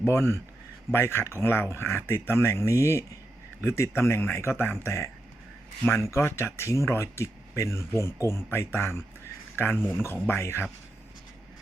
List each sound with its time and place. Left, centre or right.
0.0 s speech: left